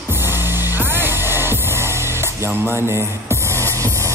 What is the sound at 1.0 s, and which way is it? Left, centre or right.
Music, right.